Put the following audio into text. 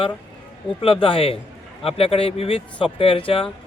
उपलब्ध आहे. आपल्याकडे विविध सॉफ्टवेअरच्या.